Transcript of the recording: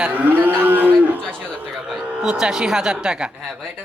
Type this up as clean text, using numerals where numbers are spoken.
এটার দাম পড়বে 85,000 টাকা ভাই। 85,000 টাকা। হ্যাঁ ভাই, এটা।